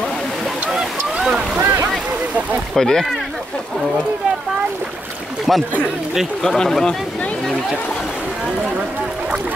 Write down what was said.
Pwede eh. Man. Kot man. Oh. Ini.